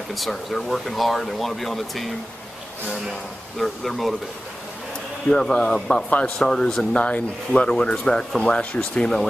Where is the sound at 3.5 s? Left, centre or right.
Centre.